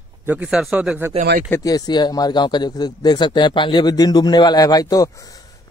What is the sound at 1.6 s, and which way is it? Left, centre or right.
Speech, left.